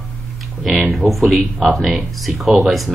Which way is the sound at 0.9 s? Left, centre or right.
Centre.